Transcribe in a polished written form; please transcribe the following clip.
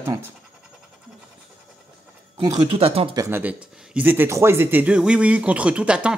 Attente. Contre toute attente, Bernadette. Ils étaient trois, ils étaient deux. Oui, contre toute attente.